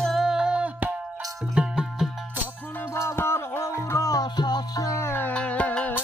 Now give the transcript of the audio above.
তখন বাবার ঔরস আসে।